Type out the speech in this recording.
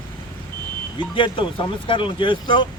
విద్యుత్ సంస్కరణలు చేస్తూ.